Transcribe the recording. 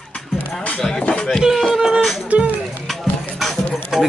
Trying to get your finger.